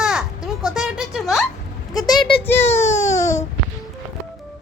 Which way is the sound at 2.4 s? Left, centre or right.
Centre.